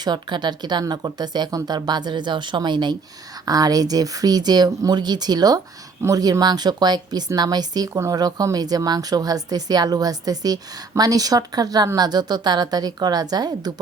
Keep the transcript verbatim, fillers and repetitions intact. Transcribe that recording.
Shortcut আর কি রান্না করতেছি, এখন তার বাজারে যাওয়ার সময় নাই। আর এই যে ফ্রিজে মুরগি ছিল, মুরগির মাংস কয়েক পিস নামাইছি কোনো রকম। এই যে মাংস ভাজতেছি, আলু ভাজতেছি, মানে শর্টকাট রান্না যত তাড়াতাড়ি করা যায় দুপুর।